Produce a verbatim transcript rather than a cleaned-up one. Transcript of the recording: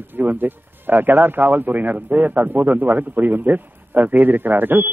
வந்து கெடார் காவல்துறையினர் வந்து தற்போது வந்து வழக்கு பதிவு வந்து செய்திருக்கிறார்கள்.